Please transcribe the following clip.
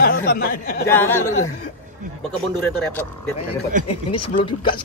Tanahnya. Jangan. Berkebun durian itu repot. Dia tidak repot. Ini sebelum dibuka.